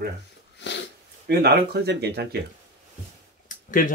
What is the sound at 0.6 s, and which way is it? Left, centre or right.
Dog, left.